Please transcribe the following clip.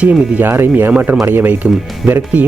நிச்சயம் இது யாரையும் ஏமாற்றம் அடைய வைக்கும், விரக்தியும்.